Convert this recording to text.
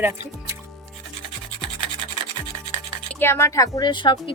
রাখি। আমার ঠাকুরের সব।